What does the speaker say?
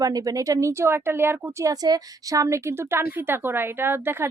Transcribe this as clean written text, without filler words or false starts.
নেবেন। এটা নিচেও একটা লেয়ার কুচি আছে, সামনে কিন্তু টান ফিতা করা। এটা দেখা।